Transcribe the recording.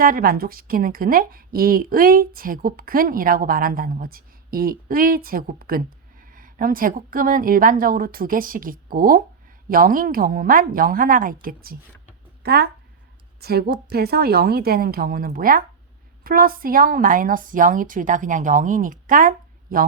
숫자를 만족시키는 근을 2의 제곱근이라고 말한다는 거지. 2의 제곱근. 그럼 제곱근은 일반적으로 두 개씩 있고 0인 경우만 0 하나가 있겠지. 그러니까 제곱해서 0이 되는 경우는 뭐야? 플러스 0, 마이너스 0이 둘 다 그냥 0이니까 0.